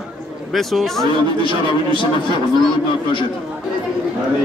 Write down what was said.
Besos. Allez, on est déjà à la rue du Sémaphore, on est loin de la plagette. Allez.